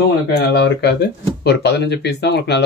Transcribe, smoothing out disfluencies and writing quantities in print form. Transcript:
உங்களுக்கு நல்லா இருக்காது. ஒரு 15 பீஸ் தான் உங்களுக்கு நல்லா.